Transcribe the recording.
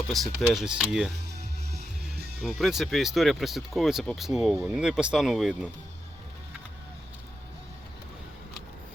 Записи теж ось є. Тому, в принципі, історія прослідковується по обслуговуванню. Ну і по стану видно.